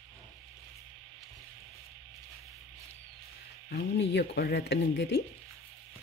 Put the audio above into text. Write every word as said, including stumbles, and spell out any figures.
አሁን እየቆረጥን እንግዲህ።